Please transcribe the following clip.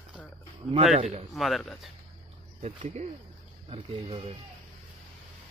Mother গাছ। Mother গাছ। এর থেকে আর কি এইভাবে।